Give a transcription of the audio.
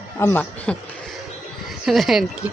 আম্মা। দেখেন কি।